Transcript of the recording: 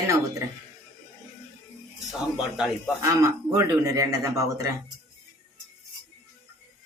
எண்ணெய் ஊற்றுறேன். சாம்பார் தாளிப்பா? ஆமாம், கோல்டு வின்னர் எண்ணெய் தான்ப்பா ஊற்றுறேன்.